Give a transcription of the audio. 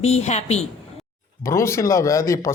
Be happy. Brucella వ్యాధి.